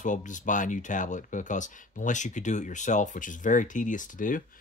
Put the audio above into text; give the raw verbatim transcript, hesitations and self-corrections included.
Well just buy a new tablet, because unless you could do it yourself, which is very tedious to do.